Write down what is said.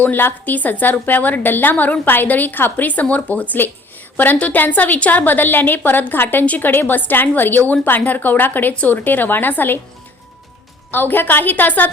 2,30,000 रुपयावर डल्ला मारून पायदळी खापरीसमोर पोहोचले. परंतु त्यांचा विचार बदलल्याने परत घाटंजीकडे बसस्टँडवर येऊन पांढरकवडाकडे चोरटे रवाना झाले. अवघ्या काही तासात.